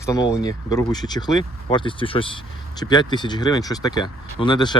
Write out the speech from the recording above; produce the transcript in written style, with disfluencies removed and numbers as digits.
Встановлені дорогущі чехли вартістю щось чи 5 тисяч гривень, щось таке. Ну, не дешевше.